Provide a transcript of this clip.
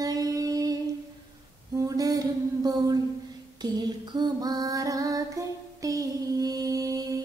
ഉണരുമ്പോൾ കേൾക്കുമാറാകട്ടെ.